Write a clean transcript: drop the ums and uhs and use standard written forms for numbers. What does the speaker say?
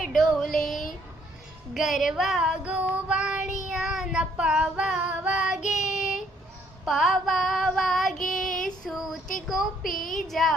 ડોલે. ગરવા ગોવાળિયાના પાવા વાગે, પાવા વાગે, સૂતી ગોપી.